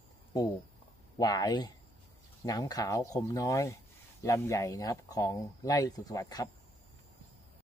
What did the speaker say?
ปลูก หวาย หนามขาวคมน้อย ลำใหญ่นะครับของไร่สุขสวัสดิ์ครับ